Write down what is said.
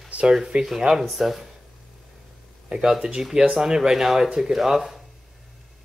Started freaking out and stuff. I got the GPS on it. Right now I took it off.